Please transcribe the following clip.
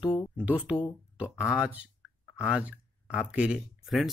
दोस्तों तो आज आपके लिए फ्रेंड्स।